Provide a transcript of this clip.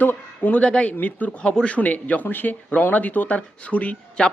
তো কোনো জায়গায় মৃত্যুর খবর শুনে যখন সে রওনা দিত, তার ছুরি চাপ।